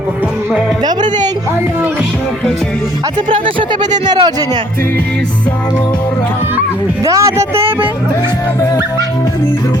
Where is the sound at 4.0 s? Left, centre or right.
Right.